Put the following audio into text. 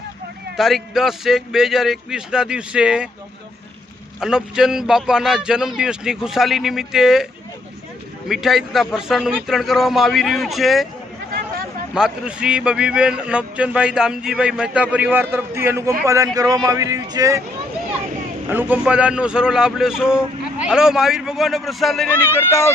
તારીખ 10/1/2021ના દિવસે અનોપચંદ બાપાના જન્મદિવસની ખુશાલી નિમિત્તે મીઠાઈ તથા ફરસાણનું વિતરણ કરવામાં આવી રહ્યું છે. માતૃશ્રી બબીબેન અનોપચંદભાઈ દામજીભાઈ મહેતા પરિવાર તરફથી અનુકંપાદાન કરવામાં આવી રહ્યું છે. અનુકંપાદાનનો સર્વ લાભ લેશો. હલો, મહાવીર ભગવાનનો પ્રસાદ લઈને નીકળતા.